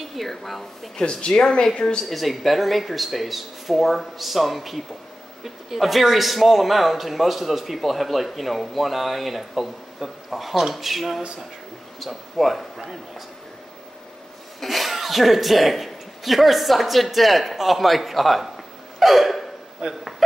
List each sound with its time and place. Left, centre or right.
0.0 s a sound: centre
0.3 s a man's voice: centre
1.0 s speech: centre
2.0 s a man's voice: centre
12.7 s a sound: centre
14.6 s a man's voice: centre
18.9 s hiccup: centre
19.9 s speech: centre